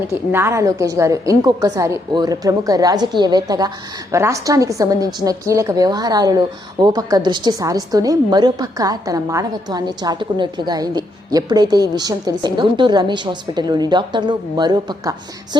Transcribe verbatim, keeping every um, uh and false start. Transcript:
నారా లోకేష్ గారు ఇంకొకసారి ఓ ప్రముఖ రాజకీయవేత్తగా రాష్ట్రానికి సంబంధించిన కీలక వ్యవహారాలలో ఓ పక్క దృష్టి సారిస్తూనే మరో పక్క తన మానవత్వాన్ని చాటుకున్నట్లుగా అయింది. ఎప్పుడైతే ఈ విషయం తెలిసిందో గుంటూరు రమేష్ హాస్పిటల్లోని డాక్టర్లు మరో పక్క.